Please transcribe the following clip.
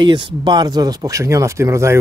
Jest bardzo rozpowszechniona w tym rodzaju.